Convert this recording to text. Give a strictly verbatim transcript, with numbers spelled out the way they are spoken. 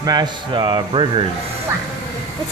Smash uh, burgers.